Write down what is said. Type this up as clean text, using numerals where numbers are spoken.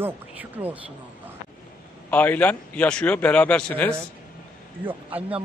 Yok, şükür olsun Allah'a. Ailen yaşıyor, berabersiniz. Evet. Yok, annem.